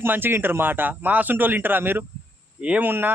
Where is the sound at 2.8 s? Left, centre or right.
Right.